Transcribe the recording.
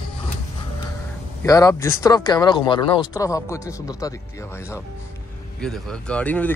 यार आप जिस तरफ कैमरा घुमा लो ना उस तरफ आपको इतनी सुंदरता दिखती है भाई साहब। ये देखो गाड़ी में भी।